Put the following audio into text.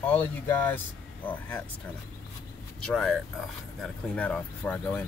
All of you guys, oh, hat's kind of drier. Oh, I got to clean that off before I go in.